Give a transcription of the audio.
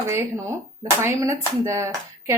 வேகணும். இந்த 5 மினிட்ஸ் இந்த.